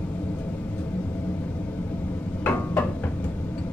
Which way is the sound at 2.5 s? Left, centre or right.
Left.